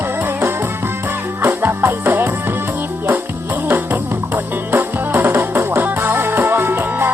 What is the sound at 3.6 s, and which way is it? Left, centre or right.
Music, right.